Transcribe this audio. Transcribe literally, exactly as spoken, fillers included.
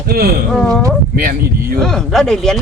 เออ เออ แม่นอีดีอยู่ อืมเราได้เหรียญ